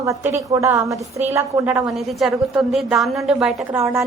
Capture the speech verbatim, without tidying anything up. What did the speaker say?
ఒత్తిడి కూడా మరి స్త్రీలకు ఉండడం అనేది జరుగుతుంది. దాని నుండి బయటకు రావడానికి.